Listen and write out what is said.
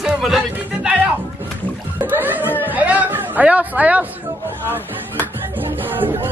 Malamig. Dito tayo! Ayos! Ayos! Ayos!